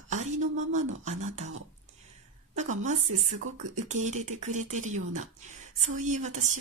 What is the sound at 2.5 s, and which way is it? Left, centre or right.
Speech, centre.